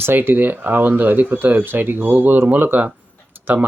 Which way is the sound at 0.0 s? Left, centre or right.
Right.